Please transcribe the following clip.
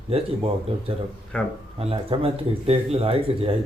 เดี๋ยวสิบอกเจ้าจะดอก ครับ นั่นแหละ คันมันถืกเลขหลายๆ ก็สิให้